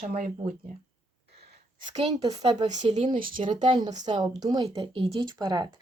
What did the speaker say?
Майбутнє. Скиньте з себе всі лінощі, ретельно все обдумайте і йдіть вперед.